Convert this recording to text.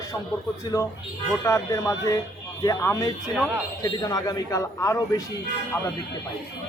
সম্পর্ক ছিল, ভোটারদের মাঝে যে আমেজ ছিল, সেটি যেন আগামীকাল আরও বেশি আমরা দেখতে পাই।